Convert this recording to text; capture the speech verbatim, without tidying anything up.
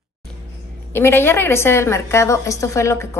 Y mira, ya regresé del mercado. Esto fue lo que compré.